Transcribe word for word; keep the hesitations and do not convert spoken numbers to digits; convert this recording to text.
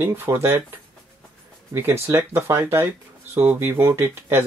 For that, we can select the file type. So we want it as